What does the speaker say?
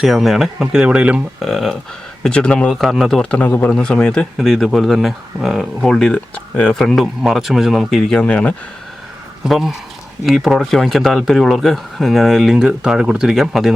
ചെയ്യാവുന്നതാണ്. നമുക്കിത് എവിടെയെങ്കിലും വെച്ചിട്ട് നമ്മൾ കാറിനകത്ത് വർത്തമാനമൊക്കെ പറയുന്ന സമയത്ത് ഇത് ഇതുപോലെ തന്നെ ഹോൾഡ് ചെയ്ത് ഫ്രണ്ടും മറച്ചും വെച്ച് നമുക്ക് ഇരിക്കാവുന്നതാണ്. അപ്പം ഈ പ്രോഡക്റ്റ് വാങ്ങിക്കാൻ താല്പര്യമുള്ളവർക്ക് ഞാൻ ലിങ്ക് താഴെ കൊടുത്തിരിക്കാം. അതിൽ.